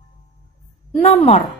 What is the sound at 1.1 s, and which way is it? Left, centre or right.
Speech, left.